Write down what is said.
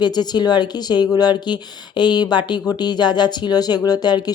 বেঁচেছিল আর কি, সেইগুলো আর কি এই বাটি ঘটি যা যা ছিল সেগুলোতে আর কি।